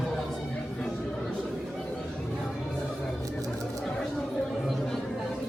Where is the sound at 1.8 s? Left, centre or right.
Centre.